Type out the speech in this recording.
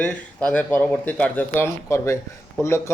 তাদের পরবর্তী কার্যক্রম করবে। উল্লেখ্য।